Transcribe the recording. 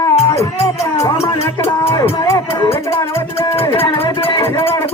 ఎక్కడ ఎక్కడ?